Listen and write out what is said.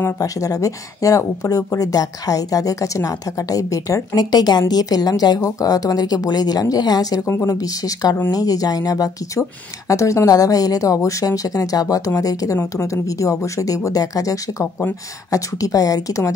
আমার পাশে দাঁড়াবে। যারা উপরে উপরে দেখায় তাদের কাছে না থাকাটাই বেটার। অনেকটাই জ্ঞান দিয়ে ফেললাম, যাই হোক তোমাদেরকে বলেই দিলাম যে হ্যাঁ সেরকম কোনো বিশেষ কারণ নেই যে যাই না বা কিছু। তো তোমার দাদাভাই এলে তো অবশ্যই আমি সেখানে যাবো, আর তোমাদেরকে তো নতুন নতুন ভিডিও অবশ্যই দেবো। দেখা যাক সে কখন ছুটি পায় আর কি। তোমাদের।